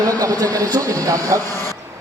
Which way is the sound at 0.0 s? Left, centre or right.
Right.